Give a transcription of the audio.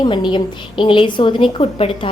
மன்னியும். எங்களை சோதனைக்கு உட்படுத்தாதேயும்.